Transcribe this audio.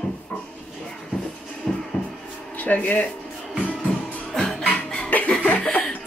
Chug it.